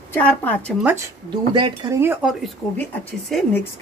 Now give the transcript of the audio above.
4-5 चम्मच दूध ऐड करेंगे और इसको भी अच्छे से मिक्स।